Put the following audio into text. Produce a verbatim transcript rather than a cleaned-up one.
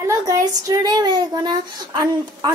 Hello guys, today we're gonna un.